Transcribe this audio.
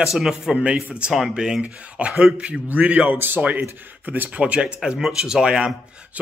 That's enough from me for the time being. I hope you really are excited for this project as much as I am. So